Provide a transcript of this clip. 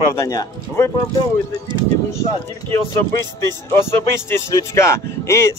Виправдання. Виправдовується тільки душа, тільки особистість людська. І